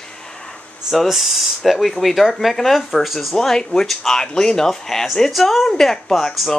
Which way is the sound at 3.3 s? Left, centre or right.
Centre.